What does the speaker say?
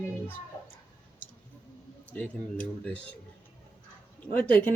এইখানে লেবুলটা এসেছিল। ওই তো এখানে।